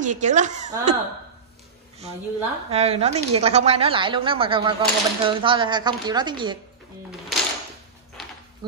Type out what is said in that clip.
Việt dữ lắm. Ờ, nói dữ lắm. Ừ, nói tiếng Việt là không ai nói lại luôn đó, mà còn bình thường thôi là không chịu nói tiếng Việt. Ừ.